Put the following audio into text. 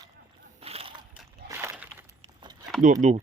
ดู ดู